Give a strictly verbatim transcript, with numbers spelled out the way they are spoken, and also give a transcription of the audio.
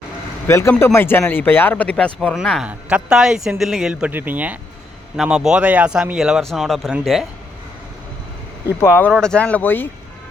Welcome to my channel. இப்போ யாரை பற்றி பேச போகிறோன்னா, கத்தாழை செந்தில்னு கேள்விப்பட்டிருப்பீங்க. நம்ம போதை ஆசாமி இளவரசனோட ஃப்ரெண்டு. இப்போ அவரோட சேனலில் போய்.